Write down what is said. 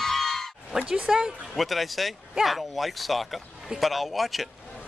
What'd you say? What did I say? Yeah. I don't like soccer, but I'll watch it.